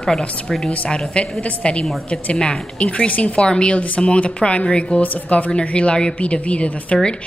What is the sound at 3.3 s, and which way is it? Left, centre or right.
Speech, left.